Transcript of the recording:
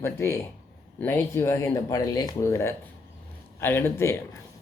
பற்றி நகைச்சுவையாக இந்த பாடலிலே கூறுகிறார். அடுத்து.